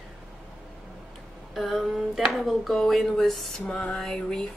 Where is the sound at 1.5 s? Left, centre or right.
Centre.